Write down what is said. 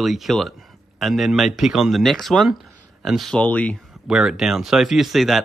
Kill it, and then may pick on the next one and slowly wear it down. So if you see that